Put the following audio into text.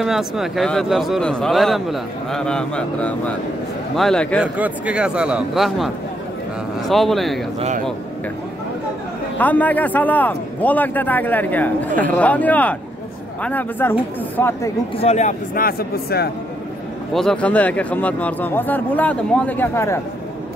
Emasmi? Kayfiyatlar zo'rmi? Bayram bilan. Ha, rahmat, rahmat. Mayli aka. Irkutskga salom. Rahmat. Sog' bo'ling aka. Xo'p. Hammaga salom, Vologdadagilarga. Doniyor. Mana bizlar ho'kiz sotdik, ho'kiz olyapmiz, nasib bo'lsa. Bozor qanday aka, qimmatmi, arzonmi? Bozor bo'ladi, moliga qarab.